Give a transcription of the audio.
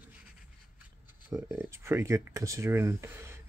But it's pretty good considering.